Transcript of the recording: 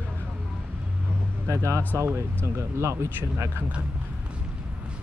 大家稍微整个绕一圈来看看。